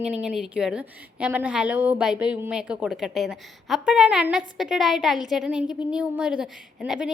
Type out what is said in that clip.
ഇങ്ങനെ ഇങ്ങനെ ഇരിക്കുമായിരുന്നു. ഞാൻ പറഞ്ഞു hello bye bye ഉമ്മയൊക്കെ കൊടുക്കട്ടെ എന്ന്. അപ്പോഴാണ് അൺഎക്സ്പെക്റ്റഡ് ആയിട്ട് അഖിൽ ചേട്ടൻ എനിക്ക് പിന്നെയും ഉമ്മ വരുന്നു. എന്നാൽ പിന്നെ.